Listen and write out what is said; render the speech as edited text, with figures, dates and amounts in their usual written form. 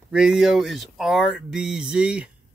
Radio is RBZ.